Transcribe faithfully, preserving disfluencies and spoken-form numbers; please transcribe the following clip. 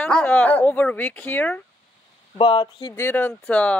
Uh, over a week here, but he didn't uh,